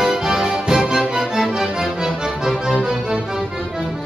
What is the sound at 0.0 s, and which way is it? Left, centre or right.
Music, centre.